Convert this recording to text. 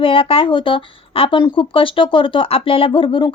वेळा काय होतं, आपण खूप कष्ट करतो, आपल्याला भरभरून.